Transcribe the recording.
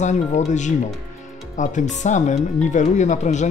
Wody zimą, a tym samym niweluje naprężenie.